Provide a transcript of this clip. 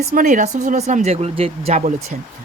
মানে রাসূল সাল্লাল্লাহু আলাইহি ওয়াসাল্লাম যেগুলো যা বলেছেন।